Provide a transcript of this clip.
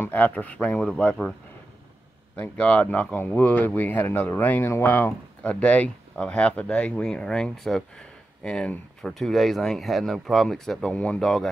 After spraying with the Viper, thank God, knock on wood, we ain't had another rain in a while. A day, a half a day, we ain't rained. So, and for 2 days I ain't had no problem except on one dog.